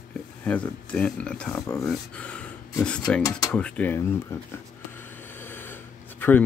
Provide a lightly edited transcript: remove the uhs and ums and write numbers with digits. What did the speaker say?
It has a dent in the top of it. This thing is pushed in, but it's pretty